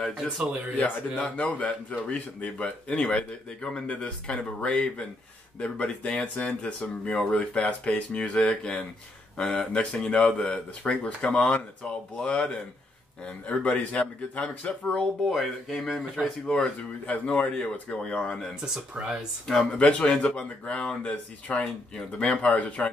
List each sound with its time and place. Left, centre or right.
0.7 s speech: left
15.2 s speech: centre
16.4 s speech: left
18.6 s speech: centre
19.4 s speech: centre